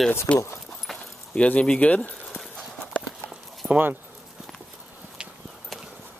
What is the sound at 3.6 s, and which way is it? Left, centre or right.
Speech, centre.